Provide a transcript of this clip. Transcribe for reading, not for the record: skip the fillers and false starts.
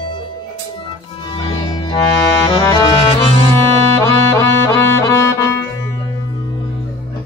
(no speech)